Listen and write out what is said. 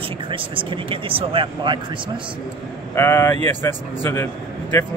Christmas. Can you get this all out by Christmas? Yes, that's so definitely.